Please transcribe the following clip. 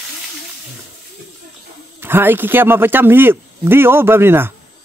ຫາອີກແກບມາປະຈຳພີ້ດີໂອ້ ແບບນີ້ນະ.